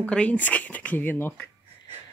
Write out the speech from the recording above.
Український такий вінок.